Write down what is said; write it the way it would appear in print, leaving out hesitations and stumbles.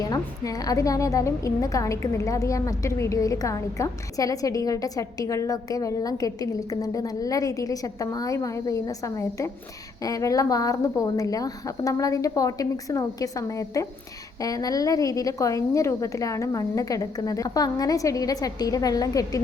അത് ഞാൻ ഏതായാലും ഇന്ന് കാണിക്കുന്നില്ല, അത് ഞാൻ മറ്റൊരു വീഡിയോയിൽ കാണിക്കാം. ചില ചെടികളുടെ ചട്ടികളിലൊക്കെ വെള്ളം കെട്ടി നിൽക്കുന്നുണ്ട്. നല്ല രീതിയിൽ ശക്തമായി മഴ പെയ്യുന്ന സമയത്ത് വെള്ളം വാർന്നു പോകുന്നില്ല. അപ്പോൾ നമ്മളതിന്റെ പോട്ടി മിക്സ് നോക്കിയ സമയത്ത് നല്ല രീതിയിൽ കുഴഞ്ഞ രൂപത്തിലാണ് മണ്ണ് കിടക്കുന്നത്. അപ്പോൾ അങ്ങനെ ചെടിയുടെ ചട്ടിയിൽ വെള്ളം കെട്ടി